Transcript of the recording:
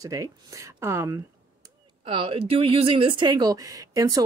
today, using this tangle. And so